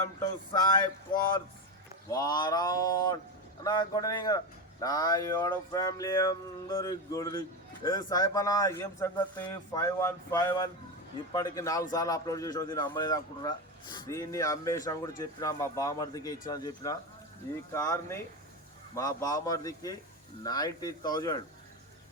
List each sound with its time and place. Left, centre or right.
0.2 s speech: centre
2.0 s speech: centre